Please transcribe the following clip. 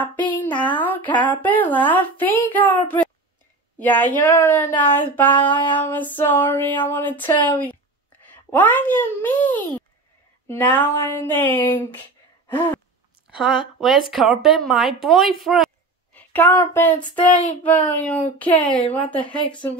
Happy now, Carpet, laughing, Carpet. Yeah, you're nice, but I am sorry. I want to tell you. What do you mean? Now I think. Huh? Where's Carpet, my boyfriend? Carpet, stay very okay. What the heck's